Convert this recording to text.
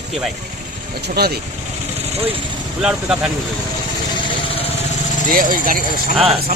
কে bike? ওই ছোট হাতি। ওই Bolero pick up van. দিয়ে ওই গাড়ি সামনে। হ্যাঁ।